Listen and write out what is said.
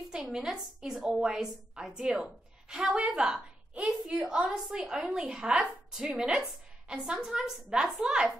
15 minutes is always ideal. However, if you honestly only have 2 minutes, and sometimes that's life.